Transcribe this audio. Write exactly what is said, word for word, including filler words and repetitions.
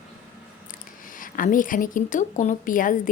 আমি এখানে কিন্তু কোনো পেঁয়াজ।